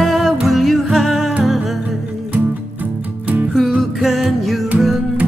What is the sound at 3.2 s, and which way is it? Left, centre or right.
Music, right.